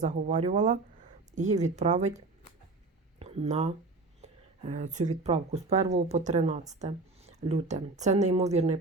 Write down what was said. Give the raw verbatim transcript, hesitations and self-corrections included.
Заговарювала і відправить на е, цю відправку з першого по тринадцяте люте. Це неймовірний.